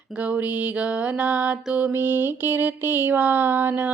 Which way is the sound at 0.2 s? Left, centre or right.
Right.